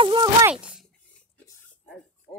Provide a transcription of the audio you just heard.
More white.